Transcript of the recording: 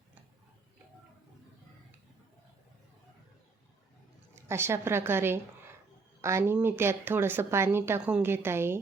अशा प्रकारे आणि मी त्यात थोडंसं पाणी टाकून घेत आहे.